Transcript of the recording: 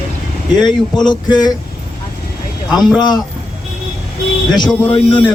এই উপলক্ষে আমরা দেশবরেণ্য।